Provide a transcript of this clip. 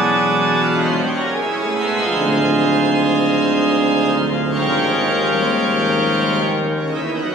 (no speech)